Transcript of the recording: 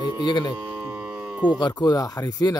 Iyagana kuwa qaarkooda xariifiin.